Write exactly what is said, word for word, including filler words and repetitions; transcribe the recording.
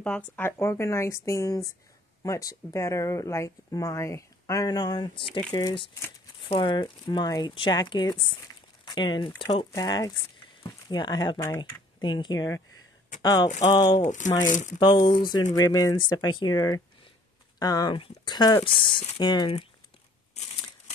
Box, I organize things much better, like my iron-on stickers for my jackets and tote bags. Yeah, I have my thing here. Uh, all my bows and ribbons, stuff I hear, um, cups and